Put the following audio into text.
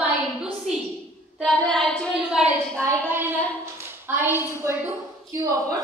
I into C. तर आपल्याला आयची व्हॅल्यू काढायची. आय काय येणार? I is equal to Q upon.